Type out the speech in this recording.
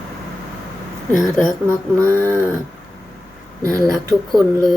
น่ารักมากๆ น่ารักทุกคนเลย